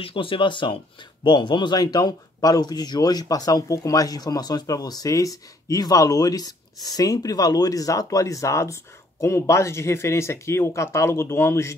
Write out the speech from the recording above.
De conservação. Bom, vamos lá então para o vídeo de hoje, passar um pouco mais de informações para vocês e valores, sempre valores atualizados, como base de referência aqui o catálogo do ano de